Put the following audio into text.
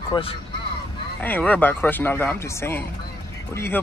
Crush. I ain't worried about crushing all that. I'm just saying. What do you help?